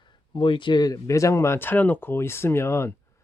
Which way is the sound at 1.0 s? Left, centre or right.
Left.